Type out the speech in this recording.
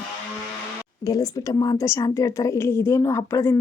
ಗೆಲ್ಲಿಸ್ಬಿಟ್ಟಮ್ಮ ಅಂತ ಶಾಂತಿ ಹೇಳ್ತಾರೆ. ಇಲ್ಲಿ ಇದೇನು ಹಪ್ಪಳದಿಂದ.